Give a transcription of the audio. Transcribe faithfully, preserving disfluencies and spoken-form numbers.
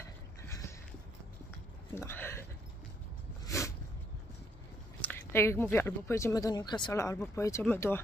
No. Tak jak mówię, albo pojedziemy do Newcastle, albo pojedziemy do